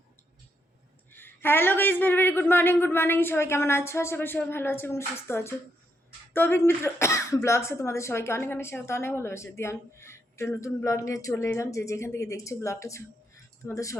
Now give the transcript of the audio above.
Hello guys, very very good morning, good morning. সবাই কেমন আছো? আশা করি সবাই ভালো আছো এবং সুস্থ আছো। তো অভিক মিত্র ব্লগসে তোমাদের সবাইকে অনেক অনেক স্বাগত, অনেক ভালোবাসা দিয়ে আমি একটা নতুন ব্লগ নিয়ে চলে এলাম। যে যেখান থেকে দেখছো ব্লগটা, তোমাদের।